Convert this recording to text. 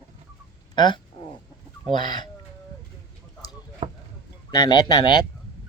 Ah? Wow. Namit, namit.